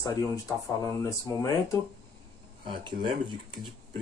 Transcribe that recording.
Gostariam de estar falando nesse momento? Ah, que lembre de